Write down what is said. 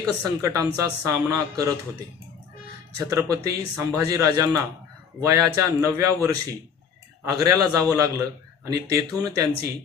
संकटांचा सामना करत होते. छत्रपती संभाजीराजांना वयाच्या 9व्या वर्षी आग्र्याला जावं लागलं आणि तेथून त्यांची.